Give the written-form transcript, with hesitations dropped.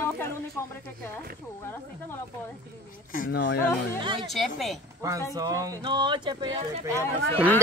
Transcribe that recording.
Creo que el único hombre que queda es Sugar, así que no lo puedo describir. No, ya no. No, y Chepe. Panzón. No, Chepe ya.